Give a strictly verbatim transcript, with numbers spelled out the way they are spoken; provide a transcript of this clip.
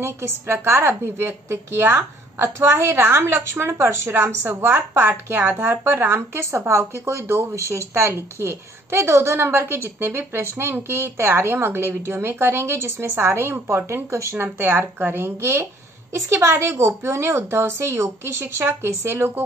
ने किस प्रकार अभिव्यक्त किया? अथवा है राम लक्ष्मण परशुराम संवाद पाठ के आधार पर राम के स्वभाव की कोई दो विशेषता लिखिए। तो ये दो दो नंबर के जितने भी प्रश्न हैं इनकी तैयारी हम अगले वीडियो में करेंगे, जिसमें सारे इंपॉर्टेंट क्वेश्चन हम तैयार करेंगे। इसके बाद है गोपियों ने उद्धव से योग की शिक्षा कैसे लोगों